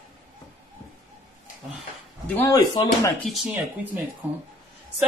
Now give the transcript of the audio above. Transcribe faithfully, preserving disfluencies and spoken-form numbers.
The one wey follow my kitchen equipment come.